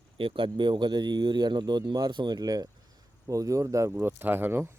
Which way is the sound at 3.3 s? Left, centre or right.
Right.